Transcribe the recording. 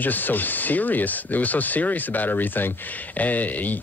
Just so serious. It was so serious about everything. And